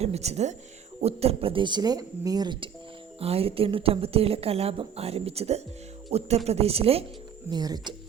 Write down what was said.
ആരംഭിച്ചത് ഉത്തർപ്രദേശിലെ മീററ്റ്. 1857 കലാപം ആരംഭിച്ചത് ഉത്തർപ്രദേശിലെ മീററ്റ്.